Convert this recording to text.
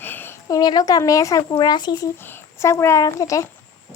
မြင်လောက်ကမဲဆာကူရာစီစီဆာကူရာတော့ဖြစ်တယ်။